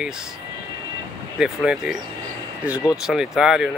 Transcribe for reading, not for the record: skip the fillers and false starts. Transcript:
Defluente de esgoto sanitário, né?